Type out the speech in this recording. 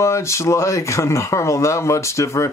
Much like a normal, not much different.